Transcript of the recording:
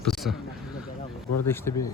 Yapısı. Burada işte bir